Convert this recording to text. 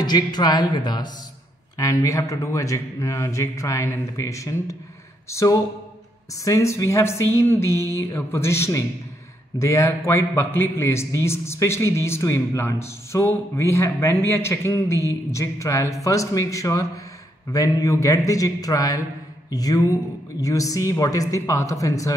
Jig trial with us, and we have to do a jig trial in the patient. So since we have seen the positioning, they are quite buccally placed, especially these two implants. So when we are checking the jig trial, first make sure when you get the jig trial, you see what is the path of insertion.